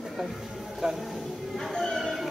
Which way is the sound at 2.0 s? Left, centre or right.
Centre.